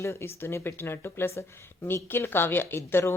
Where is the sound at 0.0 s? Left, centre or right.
Left.